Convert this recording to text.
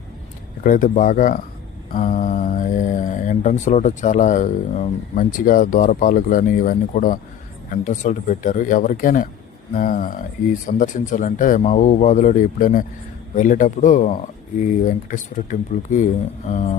ఇక్కడైతే బాగా ఎంట్రన్స్లో చాలా మంచిగా ద్వారపాలకులని ఇవన్నీ కూడా ఎంట్రన్స్లో పెట్టారు. ఎవరికైనా ఈ సందర్శించాలంటే మహబూబాబాద్లో ఎప్పుడైనా వెళ్ళేటప్పుడు ఈ వెంకటేశ్వర టెంపుల్కి.